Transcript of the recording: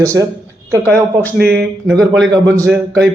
જશે કે કયો પક્ષની નગરપાલિકા બનશે, કઈ.